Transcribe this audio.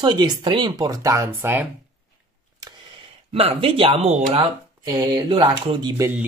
È di estrema importanza, eh. Ma vediamo ora l'oracolo di Bellini.